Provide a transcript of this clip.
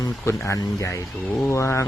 คุณอันใหญ่หลวง